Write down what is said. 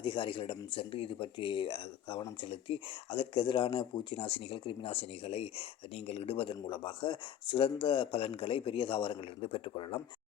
அதிகாரிகளிடம் சென்று இது பற்றி கவனம் செலுத்தி அதற்கு எதிரான பூச்சி நாசினிகள், கிருமிநாசினிகளை நீங்கள் இடுவதன் மூலமாக சிறந்த பலன்களை பெரிய தாவரங்களிலிருந்து பெற்றுக்கொள்ளலாம்.